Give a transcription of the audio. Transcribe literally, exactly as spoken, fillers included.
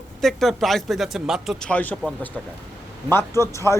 প্রত্যেকটার প্রাইস পেয়ে যাচ্ছেন মাত্র ছয়শো পঞ্চাশ টাকায়, মাত্র ছয়।